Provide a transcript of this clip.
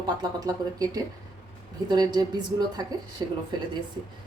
পাতলা পাতলা করে কেটে ভিতরের যে বীজগুলো থাকে সেগুলো ফেলে দিয়েছি।